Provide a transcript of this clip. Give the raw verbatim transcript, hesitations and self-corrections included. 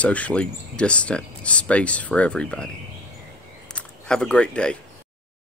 Socially distant space for everybody. Have a great day.